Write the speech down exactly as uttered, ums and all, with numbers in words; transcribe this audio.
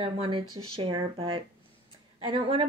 I wanted to share, but I don't want to.